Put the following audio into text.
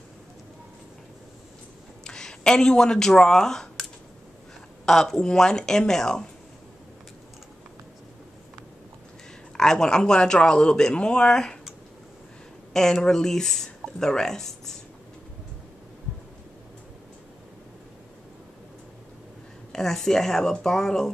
And you want to draw up 1 ml. I'm going to draw a little bit more and release the rest. And I see I have a bottle.